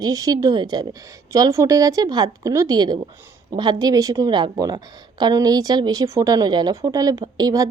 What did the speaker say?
সিদ্ধ হয়ে যাবে। জল ফুটে গেছে, ভাতগুলো দিয়ে দেবো। ভাত দিয়ে বেশিক্ষণ রাখবো না, কারণ এই চাল বেশি ফোটানো যায় না, ফোটালে এই ভাত।